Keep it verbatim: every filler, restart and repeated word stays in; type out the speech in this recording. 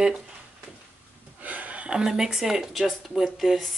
I'm gonna mix it just with this.